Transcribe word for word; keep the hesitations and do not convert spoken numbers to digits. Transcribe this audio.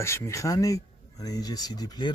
Механик, мана инҷа C D плеер.